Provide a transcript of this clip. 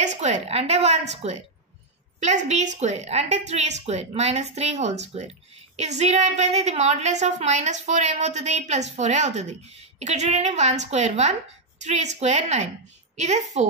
ఏ square అంటే 1 square plus B square అంటే 3 square minus 3 whole square. ఇది 0 అయిపోయింది. ఇది మాడ్యులస్ ఆఫ్ -4 ఏమవుతుంది? +4 అవుతుంది. ఇక్కడ చూడండి, 1 స్క్వేర్ 1, 3 స్క్వేర్ 9, ఇదే 4.